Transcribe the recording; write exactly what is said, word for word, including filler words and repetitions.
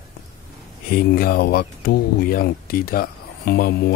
Hingga waktu yang tidak memuaskan.